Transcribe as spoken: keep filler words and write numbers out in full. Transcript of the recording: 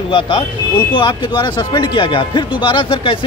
हुआ था, उनको आपके द्वारा सस्पेंड किया गया, फिर दोबारा सर कैसे?